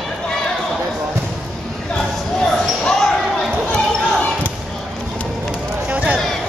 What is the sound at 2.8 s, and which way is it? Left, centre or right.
Basketball bounce, centre.